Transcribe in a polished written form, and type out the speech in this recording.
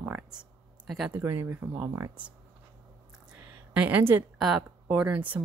Walmart. I got the greenery from Walmart. I ended up ordering some